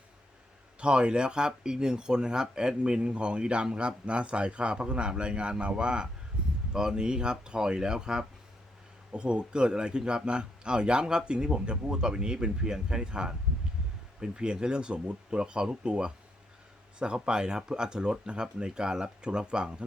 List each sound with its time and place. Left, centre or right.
0.8 s speech: right
17.2 s speech: right